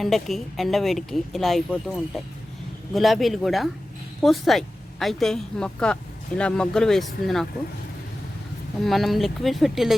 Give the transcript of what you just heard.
ఎండవేడికి ఇలా అయిపోతూ ఉంటాయి. గులాబీలు కూడా పూస్తాయి. అయితే మొక్క ఇలా మొగ్గలు వేస్తుంది నాకు. మనం లిక్విడ్ ఫెర్టిలైజర్.